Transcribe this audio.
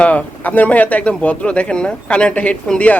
আপনার মাইয়া তো একদম ভদ্র, দেখেন না কানে একটা হেডফোন দিয়া।